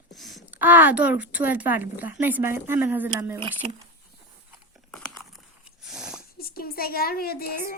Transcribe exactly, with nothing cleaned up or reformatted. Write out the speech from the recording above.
Aa doğru, tuvalet vardı burada. Neyse, ben hemen hazırlanmaya başlayayım. Hiç kimse görmüyor değil mi?